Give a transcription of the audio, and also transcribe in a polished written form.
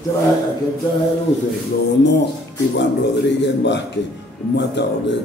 Aquel traje de luces lo donó Iván Rodríguez Vázquez, un matador de